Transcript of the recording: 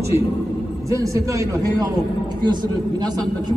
全世界の平和を希求する皆さんの気持